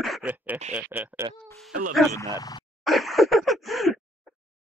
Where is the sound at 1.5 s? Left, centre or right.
Centre.